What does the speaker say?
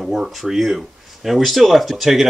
Work for you. And we still have to take it